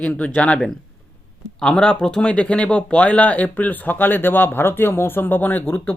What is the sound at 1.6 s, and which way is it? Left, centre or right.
Speech, centre.